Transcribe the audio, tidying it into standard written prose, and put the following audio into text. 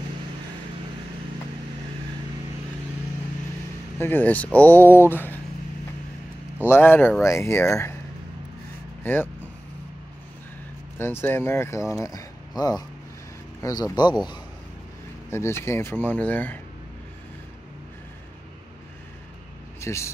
Look at this old ladder right here. Yep. Doesn't say America on it. Wow. There's a bubble that just came from under there. Just